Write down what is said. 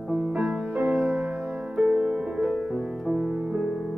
(no speech)